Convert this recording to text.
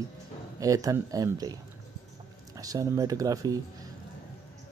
Ethan Embry. Cinematography.